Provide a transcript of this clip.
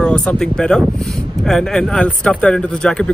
Or something better, and I'll stuff that into the jacket.